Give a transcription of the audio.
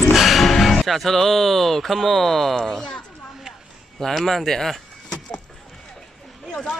下车喽，Come on，来慢点啊。